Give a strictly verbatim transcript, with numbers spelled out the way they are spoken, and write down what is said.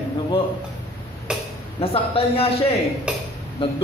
Ano po? Nasaktan nga siya eh. Nag